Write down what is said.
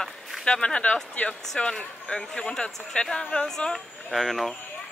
Ich glaube, man hat auch die Option, irgendwie runter zu klettern oder so. Ja, genau.